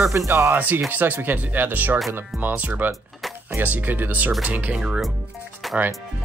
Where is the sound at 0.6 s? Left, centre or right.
Right.